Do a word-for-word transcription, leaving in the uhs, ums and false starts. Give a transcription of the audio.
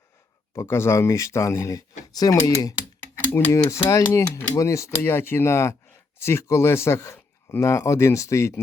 Показав мій штангель. Це мої універсальні, вони стоять і на цих колесах, на один стоїть.